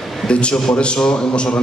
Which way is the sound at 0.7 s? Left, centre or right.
Left.